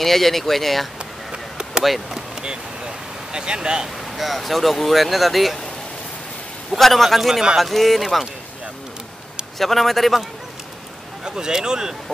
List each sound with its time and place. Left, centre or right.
0.0 s speech: centre
1.3 s chop: right
2.0 s vehicle: right
3.3 s speech: right
3.8 s speech: centre
6.7 s speech: centre
7.2 s speech: centre
9.6 s speech: centre
11.2 s speech: right